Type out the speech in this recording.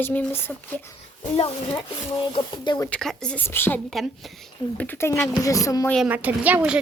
Weźmiemy sobie lonżę z mojego pudełeczka ze sprzętem. Jakby tutaj na górze są moje materiały.